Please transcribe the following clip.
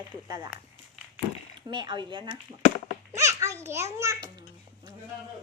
สู่ตลาด แม่เอาอีกแล้วนะ แม่เอาอีกแล้วนะ อืม